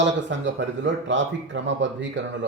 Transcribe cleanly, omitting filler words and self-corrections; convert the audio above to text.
సంఘ పరిధిలో ట్రాఫిక్ క్రమబద్ధీకరణలో.